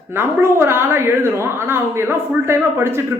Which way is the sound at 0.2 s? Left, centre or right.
Right.